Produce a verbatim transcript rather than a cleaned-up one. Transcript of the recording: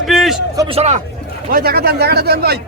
চব্বিশ, চব্বিশ না। ভাই, জায়গা দেন, জায়গাটা দেন ভাই।